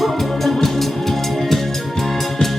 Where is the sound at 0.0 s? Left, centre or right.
Centre.